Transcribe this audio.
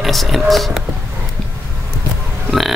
Nah,